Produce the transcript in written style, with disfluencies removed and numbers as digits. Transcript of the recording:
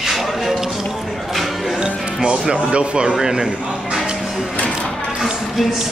I'm gonna open up the door for a real nigga.